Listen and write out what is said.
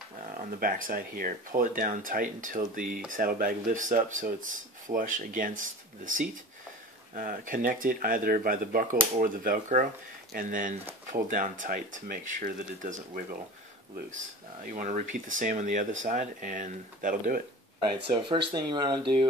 On the back side here. Pull it down tight until the saddlebag lifts up so it's flush against the seat. Connect it either by the buckle or the Velcro, and then pull down tight to make sure that it doesn't wiggle loose. You want to repeat the same on the other side, and that'll do it. Alright, so first thing you want to do